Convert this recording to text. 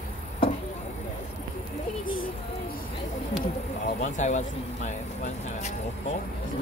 Once I was in my one time at Morocco.